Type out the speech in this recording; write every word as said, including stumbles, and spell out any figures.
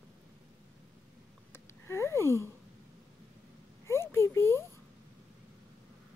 Hi. Hi, baby.